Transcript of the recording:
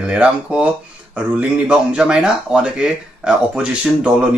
MLA-rangko ruling-niba ong·jamaina, uandake opposition doloni.